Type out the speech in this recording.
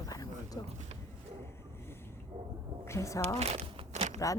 가는 거죠. 그래서 억울한.